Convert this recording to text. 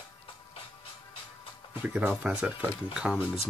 I forget how fast that fucking comment is.